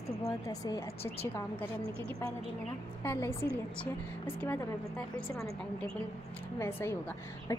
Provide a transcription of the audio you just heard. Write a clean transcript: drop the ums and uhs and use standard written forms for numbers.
तो बहुत ऐसे अच्छे अच्छे काम करे हमने, क्योंकि पहला दिन है ना, पहला इसीलिए अच्छे है। उसके बाद हमें पता है फिर से हमारा टाइम टेबल वैसा ही होगा। बट।